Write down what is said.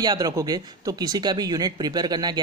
याद रखोगे तो किसी का भी यूनिट प्रिपेयर करना।